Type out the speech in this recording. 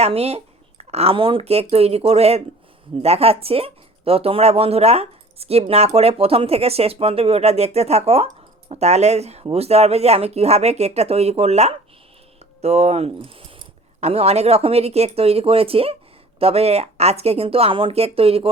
আমি almond cake তৈরি করে দেখাচ্ছি। তো তোমরা বন্ধুরা স্কিপ না করে প্রথম থেকে শেষ পর্যন্ত ভিডিওটা দেখতে থাকো, তাহলে বুঝতে পারবে যে আমি কীভাবে কেকটা তৈরি করলাম। তো আমি অনেক রকমেরই কেক তৈরি করেছি, তবে আজকে কিন্তু আমন্ড কেক তৈরি।